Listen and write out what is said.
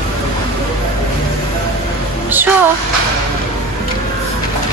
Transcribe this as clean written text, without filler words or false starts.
شو؟